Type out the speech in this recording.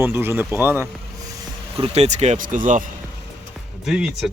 Дуже непогана. Крутецька, я б сказав. Дивіться.